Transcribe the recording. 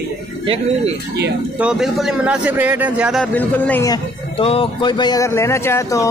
1.20। जी हाँ। तो बिल्कुल ही मुनासिब रेट है, ज़्यादा बिल्कुल नहीं है। तो कोई भाई अगर लेना चाहे तो।